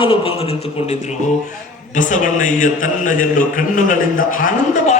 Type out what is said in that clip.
ಬಂದು ನಿಂತುಕೊಂಡಿದ್ರು. ಬಸವಣ್ಣಯ್ಯ ತನ್ನ ಎರಡು ಕಣ್ಣುಗಳಿಂದ ಆನಂದ.